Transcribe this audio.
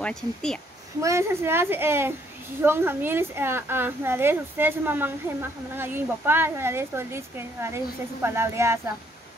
Chentía. Bueno, gracias, John Jamírez, agradezco a usted, su mamá, papá, agradezco el que agradezco usted su palabra.